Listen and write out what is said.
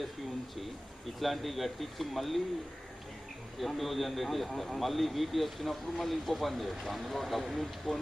ఉంచి ఇట్లాంటివి కట్టించి మళ్ళీ ఎఫ్టీఓ జనరేట్ చేస్తారు. మళ్ళీ వీటి వచ్చినప్పుడు మళ్ళీ ఇంకో పని చేస్తారు. అందులో డబ్బులు ఉంచుకొని.